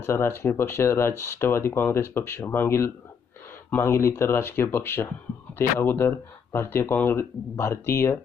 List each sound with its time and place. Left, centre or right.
0.0 s speech: left